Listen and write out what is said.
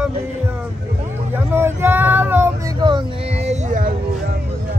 Mío, mío, ya no quiero con ella, vida mía.